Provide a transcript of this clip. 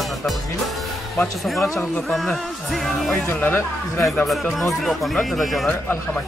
Tabriklaymiz. Barcha sovg'alar Shahzoda opamni oyijonlari Isroil davlatidan Nozik opamlar, dadajonlari Alham.